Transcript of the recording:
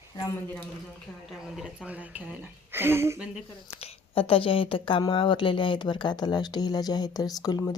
राम मंदिरामध्ये जाऊन खेळा. राम मंदिरात चांगलं आहे खेळायला. चला, बंद करा. आता जे आहे तर कामं आवरलेले आहेत बरं का. आता लास्ट हिला जे आहे तर स्कूलमध्ये.